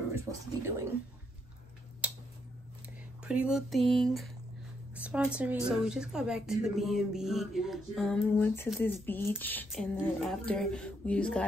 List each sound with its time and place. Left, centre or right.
0.1 s speech: centre
2.0 s a sound: centre
3.3 s speech: centre